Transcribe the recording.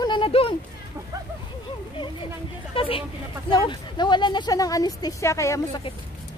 Na doon. Kasi nawala na siya ng anesthesia kaya masakit.